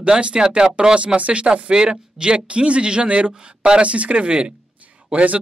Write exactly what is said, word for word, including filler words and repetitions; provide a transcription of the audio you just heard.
Estudantes têm até a próxima sexta-feira, dia quinze de janeiro, para se inscreverem. O resultado